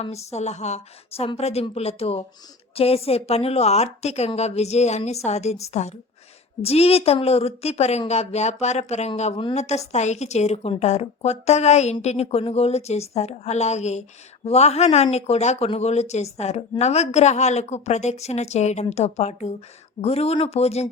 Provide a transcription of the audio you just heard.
సలహా సంప్రదింపులతో చేసే పనులు ఆర్థికంగా విజయాన్ని సాధిస్తారు. జీవితంలో వృత్తిపరంగా, వ్యాపారపరంగా ఉన్నత స్థాయికి చేరుకుంటారు. కొత్తగా ఇంటిని కొనుగోలు చేస్తారు. అలాగే వాహనాన్ని కూడా కొనుగోలు చేస్తారు. నవగ్రహాలకు ప్రదక్షిణ చేయడంతో పాటు గురువును పూజించ.